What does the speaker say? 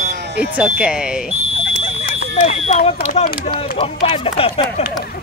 It's okay. 妹子，帮我找到你的同伴了。